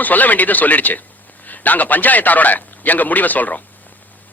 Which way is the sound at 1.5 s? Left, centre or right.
Left.